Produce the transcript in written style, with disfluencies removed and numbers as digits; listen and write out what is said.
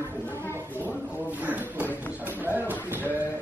Kommer på bakgården og bli med på den konserten der og spille.